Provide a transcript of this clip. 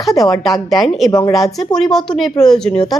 দেওয়ার ডাক দেন এবং রাজ্যে পরিবর্তনের প্রয়োজনীয়তার।